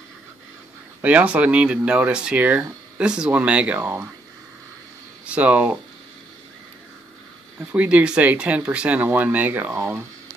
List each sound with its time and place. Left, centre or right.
1.0 s speech: centre
5.2 s speech: centre
7.7 s speech: centre; by 10.0 s right